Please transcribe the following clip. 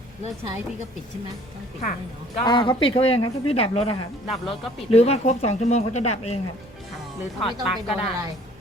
เลิกใช้พี่ก็ปิดใช่ไหมต้องปิด ค่ะ ด้วยเนาะ ก็ เขาปิดเขาเองครับถ้าพี่ดับรถอะครับ ดับรถก็ปิด หรือว่าครบ2 ชั่วโมงเขาจะดับเองครับ ค่ะหรือถอด ไม่ต้องไป ปลั๊กก็ได้ โดนอะไร